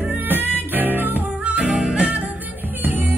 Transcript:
Drag you lower on the ladder than here.